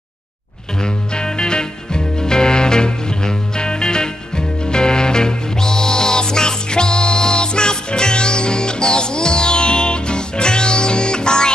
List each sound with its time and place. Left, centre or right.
0.8 s music: left